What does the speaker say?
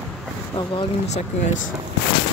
I'll vlog in a second, guys.